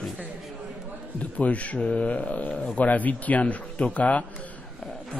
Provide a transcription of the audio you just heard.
Depois, agora há 20 anos que estou cá.